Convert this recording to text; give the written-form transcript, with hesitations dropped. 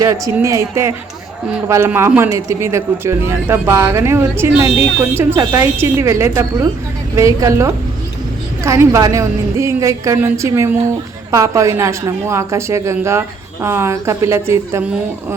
చిన్ని అయితే వాళ్ళ మామ నెత్తి మీద కూర్చొని అంతా బాగానే వచ్చిందండి. కొంచెం సతాయిచ్చింది వెళ్ళేటప్పుడు వెహికల్లో, కానీ బాగానే ఉన్నింది. ఇంకా ఇక్కడ నుంచి మేము పాప వినాశనము, ఆకాశగంగా, కపిల తీర్థము,